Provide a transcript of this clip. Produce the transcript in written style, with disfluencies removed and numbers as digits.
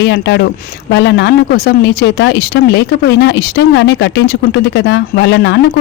అంటాడు. వాళ్ళ నాన్న కోసం నీ చేత ఇష్టం లేకపోయినా ఇష్టంగానే కట్టించుకుంటుంది కదా, వాళ్ళ నాన్న.